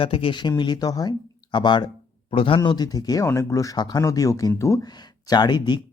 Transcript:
থেকে এসে মিলিত হয়। আবার প্রধান নদী থেকে অনেকগুলো শাখা নদীও কিন্তু চারিদিক।